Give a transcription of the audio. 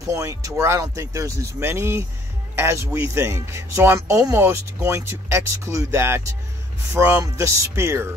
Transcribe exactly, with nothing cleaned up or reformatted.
Point to where I don't think there's as many as we think. So I'm almost going to exclude that from the spear.